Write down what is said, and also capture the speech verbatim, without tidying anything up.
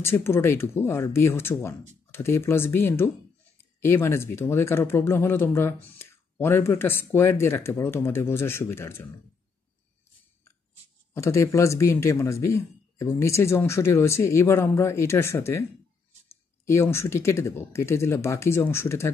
হচ্ছে পুরোটা এইটুকু আর বি হচ্ছে ওয়ান, অর্থাৎ A plus B into A minus B। তোমাদের কারো প্রবলেম হলে তোমরা ওয়ানের উপর একটা স্কোয়ার দিয়ে রাখতে পারো তোমাদের বোঝার সুবিধার জন্য। অর্থাৎ A plus B into A minus B। এবং নিচে যে অংশটি রয়েছে, এবার আমরা এটার সাথে এই অংশটি কেটে দেবো। কেটে দিলে বাকি যে অংশটি থাকবে।